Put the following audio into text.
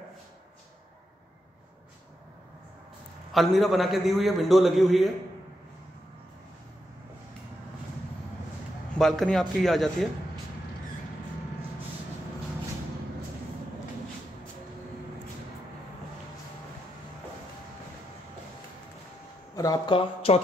अलमीरा बना के दी हुई है, विंडो लगी हुई है, बालकनी आपकी ये आ जाती है। और आपका चौथा।